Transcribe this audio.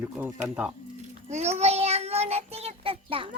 Tab tom.